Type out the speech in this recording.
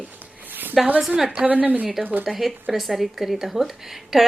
10 वाजून 58 मिनिटं होत आहेत. प्रसारित करीत आहोत ठळक.